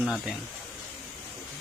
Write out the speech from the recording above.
Natin.